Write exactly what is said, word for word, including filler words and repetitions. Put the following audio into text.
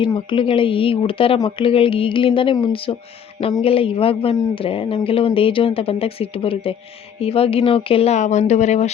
ಮಕ್ಳುಗಳೇ ಈಗ ಹುಡ್ತಾರ ಮಕ್ಳುಗಳಿಗೆ ಈಗಲಿಂದನೇ ಮುನಿಸು. ನಮಗೆಲ್ಲ ಇವಾಗ ಬಂದರೆ, ನಮಗೆಲ್ಲ ಒಂದು ಏಜು ಅಂತ ಬಂದಾಗ ಸಿಟ್ಟು ಬರುತ್ತೆ. ಇವಾಗಿನವಕ್ಕೆಲ್ಲ ಒಂದೂವರೆ ವರ್ಷ.